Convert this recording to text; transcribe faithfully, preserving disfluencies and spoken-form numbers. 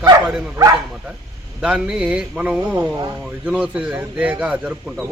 కాపాడిన రోజు అనమాట. దాన్ని మనము జునోసిస్ డేగా జరుపుకుంటాము.